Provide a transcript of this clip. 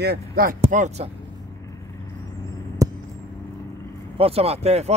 Dai, forza. Forza Matte, forza.